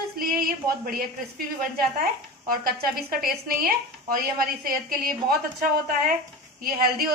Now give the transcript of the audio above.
इसलिए ये बहुत बढ़िया क्रिस्पी भी बन जाता है और कच्चा भी इसका टेस्ट नहीं है और ये हमारी सेहत के लिए बहुत अच्छा होता है, ये हेल्दी।